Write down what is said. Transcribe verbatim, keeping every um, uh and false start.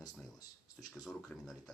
Снилось з точки зору криміналітету.